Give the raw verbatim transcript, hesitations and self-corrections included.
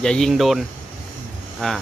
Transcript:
อย่ายิงโดน อ่า